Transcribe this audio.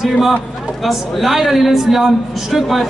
Thema, das leider in den letzten Jahren ein Stück weit